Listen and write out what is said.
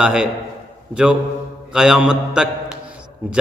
है, जो क़यामत तक।